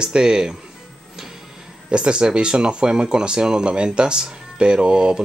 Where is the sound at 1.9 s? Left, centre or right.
Right.